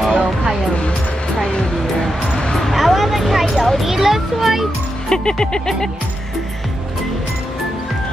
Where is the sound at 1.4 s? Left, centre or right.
Left.